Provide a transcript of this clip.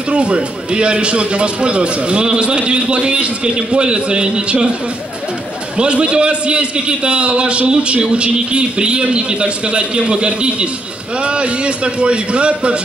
Трубы, и я решил этим воспользоваться. Ну, вы знаете, весь Благовещенск этим пользуется, и ничего. Может быть, у вас есть какие-то ваши лучшие ученики, преемники, так сказать, кем вы гордитесь? Да, есть такой Игнат.